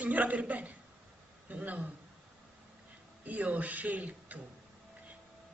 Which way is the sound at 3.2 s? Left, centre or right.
Right.